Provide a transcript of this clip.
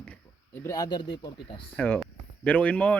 Every other day po ang pitas. Oo. Biruin mo,